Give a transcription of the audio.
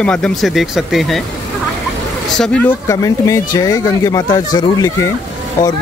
माध्यम से देख सकते हैं। सभी लोग कमेंट में जय गंगे माता जरूर लिखें और।